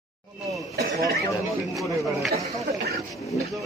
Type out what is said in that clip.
পরপর মিটিং করে বেড়াচ্ছে।